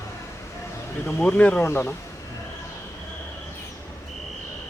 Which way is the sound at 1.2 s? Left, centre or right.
Centre.